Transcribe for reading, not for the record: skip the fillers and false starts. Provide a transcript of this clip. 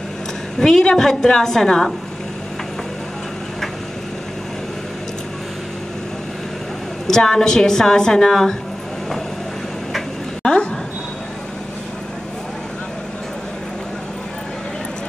Virabhadrasana. Janusirsasana.